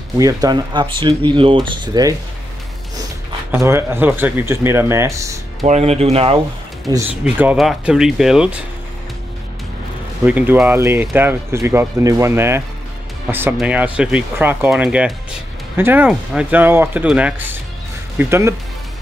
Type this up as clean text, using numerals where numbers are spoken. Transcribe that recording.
We have done absolutely loads today. Although it looks like we've just made a mess. What I'm going to do now is we got that to rebuild. We can do our later because we got the new one there. That's something else. So if we crack on and get, I don't know what to do next. We've done the